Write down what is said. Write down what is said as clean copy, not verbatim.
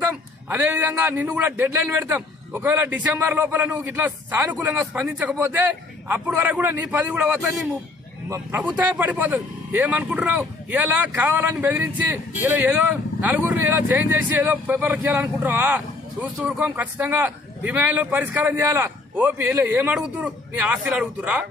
అదేవిధంగా నిన్ను కూడా డెడ్ లైన్ పెడతాం. ఒకవేళ డిసెంబర్ లోపల నువ్వు ఇట్లా సానుకూలంగా స్పందించకపోతే అప్పుడు వరకు కూడా నీ పదవి కూడా వస్తుంది, నీ ప్రభుత్వమే పడిపోతుంది. ఏమనుకుంటున్నావు? ఇలా కావాలని బెదిరించి ఇలా ఏదో నలుగురిని ఇలా చేంజ్ చేసి ఏదో పేపర్కి ఇవ్వాలనుకుంటున్నావా? చూస్తూ ఊరుకోం. ఖచ్చితంగా డిమాండ్లు పరిష్కారం చేయాలా. ఓపీ ఇలా ఏం అడుగుతున్నారు? నీ ఆస్తులు అడుగుతురా?